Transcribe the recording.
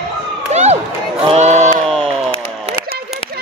Go! Oh.